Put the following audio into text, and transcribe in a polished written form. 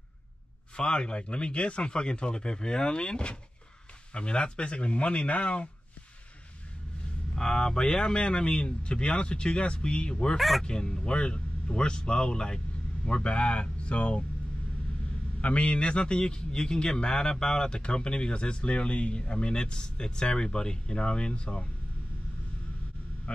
Fuck, like, let me get some fucking toilet paper, you know what I mean? I mean, that's basically money now. But yeah, man, I mean, to be honest with you guys, we're slow, like, we're bad. So, I mean, there's nothing you can get mad about at the company because it's literally, I mean, it's everybody, you know what I mean? So.